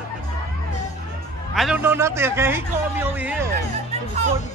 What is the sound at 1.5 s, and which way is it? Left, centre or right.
A man's voice, centre.